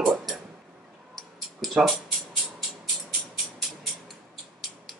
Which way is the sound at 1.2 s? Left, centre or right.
Centre.